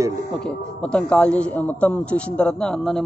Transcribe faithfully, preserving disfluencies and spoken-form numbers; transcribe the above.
Okay, మొత్తం call చేసి మొత్తం చూసిన తర్వాత అన్న.